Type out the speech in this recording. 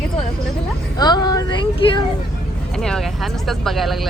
ओळखलं तुला. ओ, thank you. आणि हे बघा, हा नुसताच बघायला लागला.